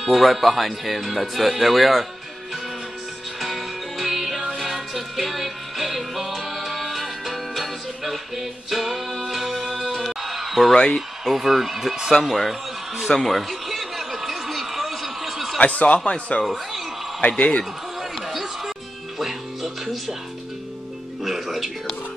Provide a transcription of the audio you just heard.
We're right behind him. That's it. There we are. We don't have to feel it anymore. Love is an open door. We're right over somewhere. Somewhere. You can't have a Disney Frozen Christmas I saw myself. I did. Well, look who's up. I'm really glad you're here.